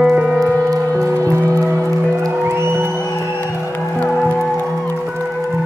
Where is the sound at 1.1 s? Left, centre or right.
Right.